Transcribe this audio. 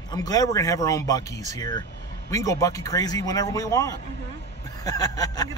I'm glad we're gonna have our own Buc-ee's here. We can go Buc-ee crazy whenever we want. Mm-hmm.